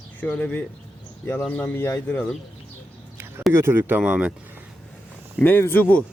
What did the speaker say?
Şöyle bir yalandan bir yaydıralım. Götürdük tamamen. Mevzu bu.